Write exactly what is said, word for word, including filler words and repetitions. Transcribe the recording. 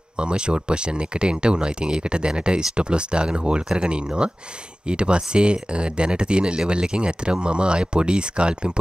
මම short position එකට enter වුණා. ඉතින් ඒකට දැනට ස්ටොප් ලොස් දාගෙන හෝල්ඩ් කරගෙන ඉන්නවා. ඊට පස්සේ දැනට තියෙන ලෙවල් එකෙන් ඇත්තටම මම ආයේ පොඩි ස්කාල්පින්.